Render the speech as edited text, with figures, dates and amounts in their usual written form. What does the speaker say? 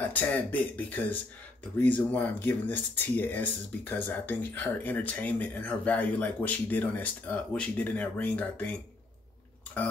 A tad bit, because the reason why I'm giving this to Tia S is because I think her entertainment and her value, like what she did on that, what she did in that ring, I think.